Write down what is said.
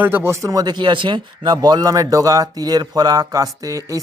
বস্তুর মধ্যে কি আছে না বল্লমের ডগা, তীরের ফলা, কাস্তে, এই।